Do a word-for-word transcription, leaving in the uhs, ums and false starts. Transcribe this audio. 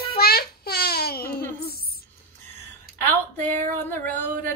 Friends. Out there on the road.